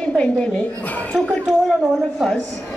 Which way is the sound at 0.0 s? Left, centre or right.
Left.